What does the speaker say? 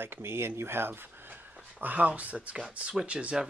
Like me, and you have a house that's got switches everywhere.